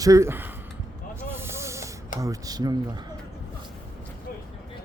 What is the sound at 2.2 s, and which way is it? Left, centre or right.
Speech, centre.